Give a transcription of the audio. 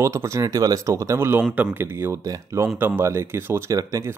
Growth opportunity वाले stock होते हैं वो लॉन्ग टर्म के लिए होते हैं, लॉन्ग टर्म वाले की सोच के रखते हैं कि।